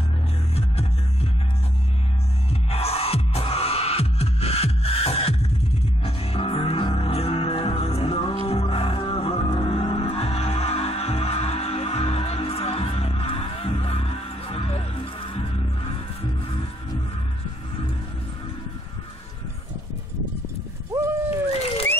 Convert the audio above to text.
Imagine there's no heaven.